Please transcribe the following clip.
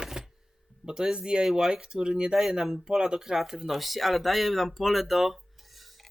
Bo to jest DIY, który nie daje nam pola do kreatywności, ale daje nam pole do